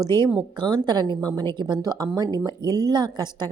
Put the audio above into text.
ಮುಖಾಂತರ ನಿಮ್ಮ ಮನೆಗೆ ಬಂದು ಅಮ್ಮ ನಿಮ್ಮ ಎಲ್ಲ ಕಷ್ಟ.